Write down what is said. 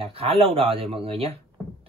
Khá lâu đời rồi mọi người nhé.